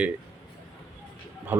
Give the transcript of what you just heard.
ভালো।